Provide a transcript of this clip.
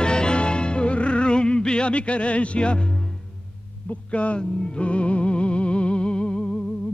Rumbia mi querencia buscando.